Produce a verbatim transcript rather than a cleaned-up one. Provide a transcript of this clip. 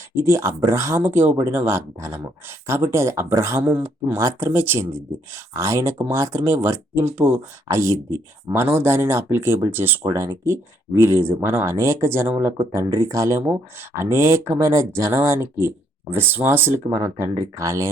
ఇది అబ్రహాముకి ఇవ్వబడిన వాగ్దానము కాబట్టి అది అబ్రహాముకి మాత్రమే చెందిద్ది, ఆయనకు మాత్రమే వర్తింపు అయ్యిద్ది. మనం దానిని అప్లికేబుల్ చేసుకోవడానికి వీలేదు. మనం అనేక జనములకు తండ్రి కాలేము, అనేకమైన జనానికి విశ్వాసులకి మనం తండ్రి కాలేము.